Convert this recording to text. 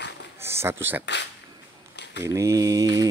Satu set. Ini.